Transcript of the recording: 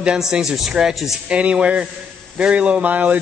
Dents, stings, or scratches anywhere. Very low mileage.